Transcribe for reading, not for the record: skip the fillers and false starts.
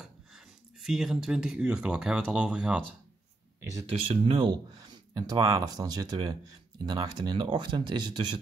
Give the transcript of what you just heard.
24 uur klok, hebben we het al over gehad. Is het tussen 0 en 12, dan zitten we in de nacht en in de ochtend. Is het tussen